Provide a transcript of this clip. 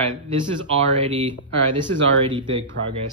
This is already big progress.